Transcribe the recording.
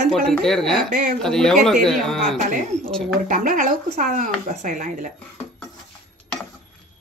போட்டுக்கிட்டே இருங்க. அப்படியே அது எவ்வளோ தெரியும் பார்த்தாலே ஒரு டம்ளர் அளவுக்கு சாதம் பிசையலாம் இதில்.